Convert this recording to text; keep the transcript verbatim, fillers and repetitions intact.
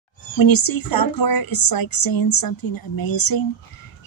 When you see Falkor, it's like seeing something amazing.